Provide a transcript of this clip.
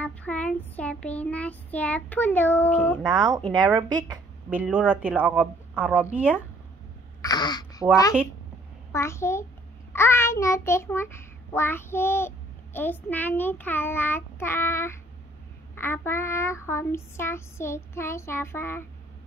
8, 9, 10. Okay, now in Arabic, باللغة العربية. واحد. واحد. Oh, I know this one. واحد، اثنان، ثلاثة، أربعة، خمسة، ستة، سبعة.